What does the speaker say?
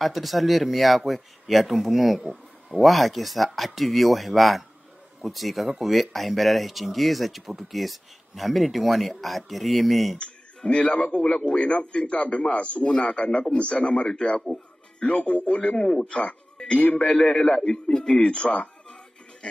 A tirhisa ririmi yakwe ya ntumbuluko wa hatlisa a tiviwa hi vanhu ku tshika ka ku ve a yimbelela hi Xinghezi, Xiputukezi ni hambi ni tin'wani a tirimi. Ni lava ku vula ku wena tinqambi ma ha sungulaka ni la ku mi siya na marito ya ku loko u li muntshwa yimbelela hi xintshwa.